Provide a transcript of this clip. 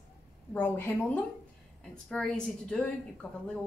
Roll hem on them, and it's very easy to do. You've got a little